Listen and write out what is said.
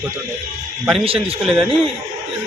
పోతుండే, పర్మిషన్ తీసుకోలేదని.